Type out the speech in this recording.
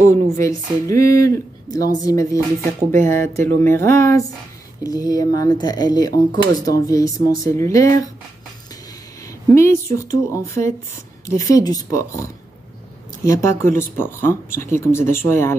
Aux nouvelles cellules, l'enzyme هذه اللي فاقوا بها télomérase, اللي هي معناتها elle est en cause dans le vieillissement cellulaire. Mais surtout, en fait, l'effet du sport. Il n'y a pas que le sport, hein. باش نحكي لكم زاده شويه على.